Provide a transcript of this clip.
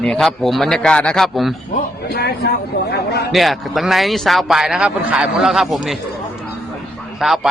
นี่ครับผมบรรยากาศนะครับผม เนี่ยตังในนี่ซาวไปนะครับมันขายหมดแล้วครับผมนี่ ซาวไป